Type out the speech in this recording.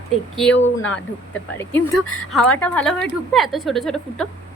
কেউ না ঢুকতে পারে, কিন্তু হাওয়াটা ভালোভাবে ঢুকবে, এত ছোট ছোট ফুটো।